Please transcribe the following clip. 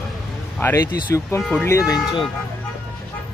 अरे, ती स्विफ्ट पण फोडली आहे बेंच.